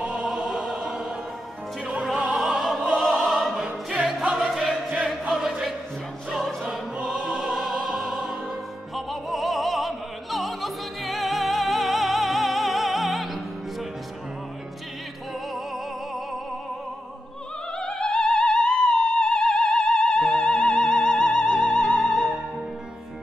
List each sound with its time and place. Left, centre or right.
0.0 s opera: centre
0.3 s music: centre
2.3 s opera: centre
4.4 s choir: centre
5.3 s music: centre
7.1 s music: centre
17.7 s music: centre